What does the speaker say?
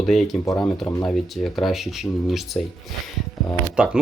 Деяким параметрам навіть краще, ніж цей. Так, ну.